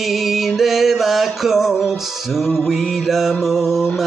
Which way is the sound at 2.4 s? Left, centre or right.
Centre.